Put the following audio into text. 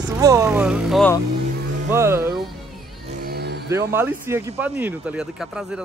Boa, mano. Ó, mano, eu dei uma malicinha aqui pra Nino, tá ligado? Que a traseira